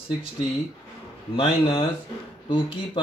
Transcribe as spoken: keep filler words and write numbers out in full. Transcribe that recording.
Sixty minus two की।